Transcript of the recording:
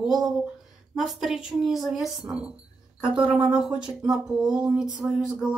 Голову навстречу неизвестному, которым она хочет наполнить свою.